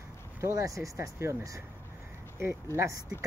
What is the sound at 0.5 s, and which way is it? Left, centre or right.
Speech, right.